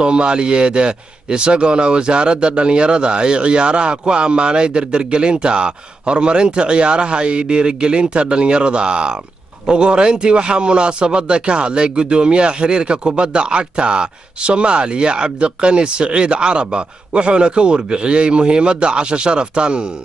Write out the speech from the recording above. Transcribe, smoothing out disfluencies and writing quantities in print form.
Soomaaliyeed, isagoona wasaaradda dhallinyarada ay ciyaaraha ku ammaanay dardargelinta horumarinta ciyaaraha iyo dhiirigelinta dhallinyarada. Ugu horrayntii waxaa munaasabadda ka hadlay guddoomiyaha xiriirka kubadda cagta Soomaaliya, Cabdiqani Siciid Carab, wuxuuna ka warbixiyey muhiimadda casho sharaftan.